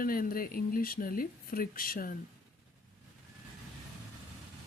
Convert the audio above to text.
ಅಂದರೆ ಇಂಗ್ಲಿಷ್ನಲ್ಲಿ ಫ್ರಿಕ್ಷನ್.